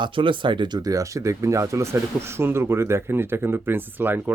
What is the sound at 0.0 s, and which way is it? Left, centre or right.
Speech, right.